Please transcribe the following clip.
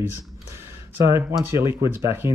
So once your liquid's back in